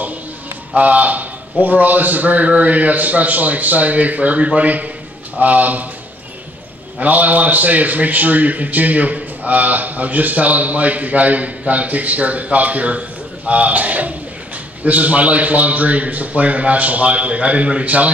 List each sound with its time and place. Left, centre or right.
0.7 s a man's voice: right
7.0 s a man's voice: right